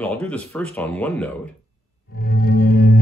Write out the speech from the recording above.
I'll do this first on one note.